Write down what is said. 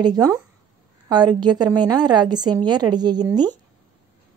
ఆరోగ్యకరమైన రాగి సేమియా రెడీ అయ్యింది.